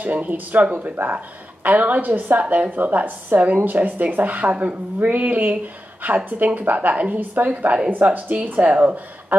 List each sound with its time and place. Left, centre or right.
0.0 s speech: right